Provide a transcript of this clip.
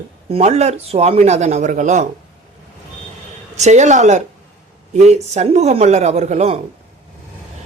மல்லர் சுவாமிநாதன் அவர்களும், செயலாளர் ஏ. சண்முகமல்லர் அவர்களும்.